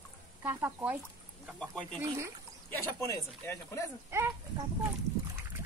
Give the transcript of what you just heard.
Carpa koi. Carpa koi tem aqui? Uhum. E a japonesa? É a japonesa? É, carpa koi.